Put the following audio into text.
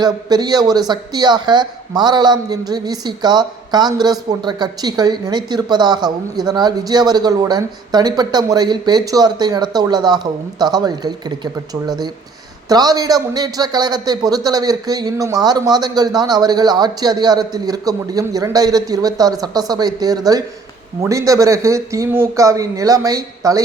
பெரிய ஒரு சக்தியாக மாறலாம் என்று விசிக, காங்கிரஸ் போன்ற கட்சிகள் நினைத்திருப்பதாகவும் இதனால் விஜய் அவர்களுடன் தனிப்பட்ட முறையில் பேச்சுவார்த்தை நடத்த உள்ளதாகவும் தகவல்கள் கிடைக்கப்பெற்றுள்ளது. திராவிட முன்னேற்ற கழகத்தை பொறுத்தளவிற்கு இன்னும் 6 மாதங்கள் தான் அவர்கள் ஆட்சி அதிகாரத்தில் இருக்க முடியும். 2026 சட்டசபை தேர்தல் முடிந்த பிறகு திமுகவின் நிலைமை தலை.